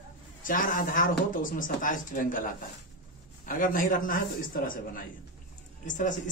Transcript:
4 आधार हो तो उसमें 27 ट्रायंगल आता है। अगर नहीं रखना है तो इस तरह से बनाइए, इस तरह से।